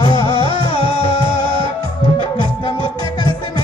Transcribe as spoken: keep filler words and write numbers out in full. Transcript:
కష్టమొస్తే కలిసి.